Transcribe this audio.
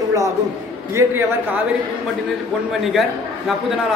நூலாகும். இயற்றியவர் காவேரி பூம்பட்டினத்து பொன்வணிகர் நப்பூதனார்.